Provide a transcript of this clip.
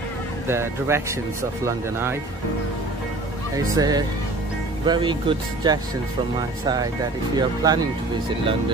The directions of London Eye. It's a very good suggestion from my side that if you are planning to visit London,